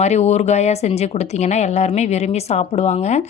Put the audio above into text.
மாதிரி ஊறுகாயாக செஞ்சு கொடுத்தீங்கன்னா எல்லாருமே விரும்பி சாப்பிடுவாங்க.